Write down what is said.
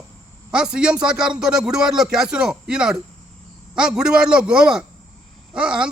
CM సహకారంతోనే గుడివాడలో casino ఈనాడు, గుడివాడలో గోవా, ఆంధ్ర.